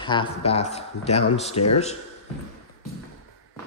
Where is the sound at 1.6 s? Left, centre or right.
Left.